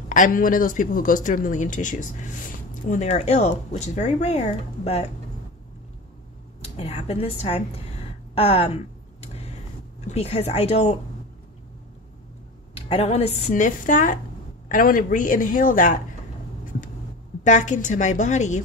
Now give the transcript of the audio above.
I'm one of those people who goes through a million tissues when they are ill, which is very rare, but it happened this time. Because I don't want to sniff that. I don't want to re-inhale that back into my body.